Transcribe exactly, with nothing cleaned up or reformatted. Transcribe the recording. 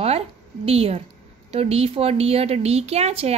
Dear. તો D four dear, તો D ક્યાં છે?